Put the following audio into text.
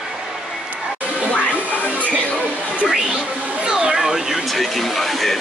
1, 2, 3, 4. Are you taking a hit?